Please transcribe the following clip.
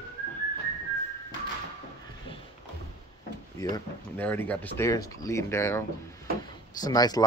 Yeah, and they already got the stairs leading down. It's a nice lot.